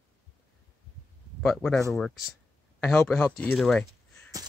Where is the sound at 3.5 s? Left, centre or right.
Centre.